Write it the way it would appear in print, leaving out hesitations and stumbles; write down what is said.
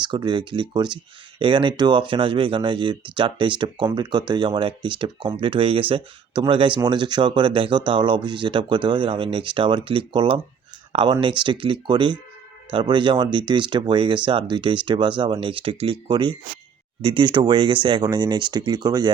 Click করছি। এখানে একটু অপশান আসবে, এখানে যে চারটে স্টেপ কমপ্লিট করতে হবে, যে আমার একটি স্টেপ কমপ্লিট হয়ে গেছে। তোমরা গাইস মনোযোগ সহকারে দেখো, তাহলে অবশ্যই সেট আপ করতে পারবে। আমি নেক্সটে আবার ক্লিক করলাম, আবার নেক্সটে ক্লিক করি। তারপরে যে আমার দ্বিতীয় স্টেপ হয়ে গেছে, আর দুইটা স্টেপ আছে, আবার নেক্সটে ক্লিক করি, দ্বিতীয় স্টেপ হয়ে গেছে। এখন এই যে নেক্সটে ক্লিক করবো, যে।